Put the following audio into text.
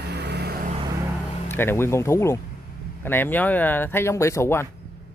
Cây này nguyên con thú luôn. Cái này em nhớ thấy giống bể xù anh.